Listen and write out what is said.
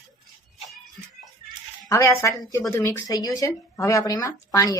હવે આ સારી રીતે બધું મિક્સ થઈ ગયું છે. હવે આપણે એમાં પાણી